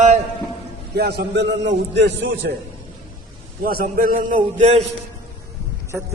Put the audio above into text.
કે આ સંમેલનનો ઉદ્દેશ શું છે? તો આ સંમેલનનો ઉદ્દેશ